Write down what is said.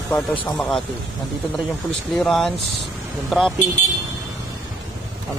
Headquarters ng Makati. Nandito na rin yung police clearance, yung traffic.